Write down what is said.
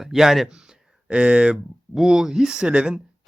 Yani bu hisselerin